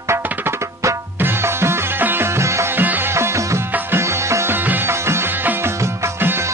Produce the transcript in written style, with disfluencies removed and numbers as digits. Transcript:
(no speech)